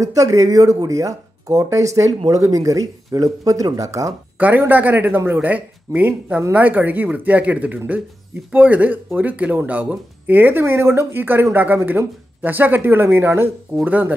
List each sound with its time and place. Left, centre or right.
0.0 s speech: right
4.4 s speech: right